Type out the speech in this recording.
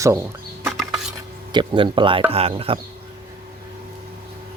ส่ง เก็บเงินปลายทางนะครับ